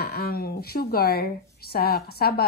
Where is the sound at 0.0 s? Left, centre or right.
Left.